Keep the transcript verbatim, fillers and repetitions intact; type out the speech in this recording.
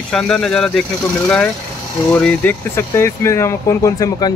शानदार नज़ारा देखने को मिल रहा है और ये देख सकते हैं इसमें हम कौन कौन से मकान।